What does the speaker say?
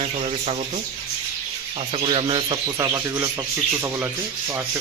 সবাইকে স্বাগত। আশা করি আপনাদের সব পোষা পাখিগুলো সব সুস্থ সবল আছে। তো আজকে।